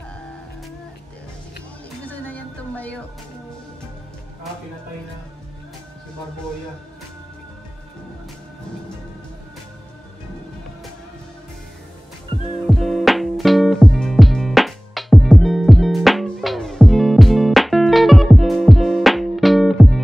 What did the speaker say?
Gusto na niyang tumayo. Ah, pinatay na si Barboya.